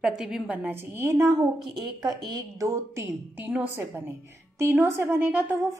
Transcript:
प्रतिबिंब बनना चाहिए। ये ना हो कि एक का 1 2 3 तीनों से बने, तीनों से बनेगा तो वो